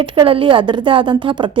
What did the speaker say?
ಗಳಲ್ಲಿ ಅದರದ್ದೇ ಆದಂತಹ ಪ್ರತ್ಯೇಕ.